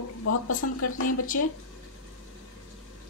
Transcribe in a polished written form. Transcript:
बहुत पसंद करते हैं बच्चे।